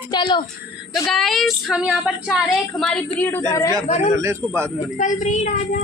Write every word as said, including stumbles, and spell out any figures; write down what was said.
चलो तो गाइस हम यहाँ पर चार एक हमारी ब्रीड उधर है। ले इसको बाद में। कल ब्रीड आ जा।